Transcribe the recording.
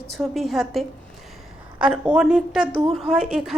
ছবি হাতে। আর অনেকটা দূর হয় এখান।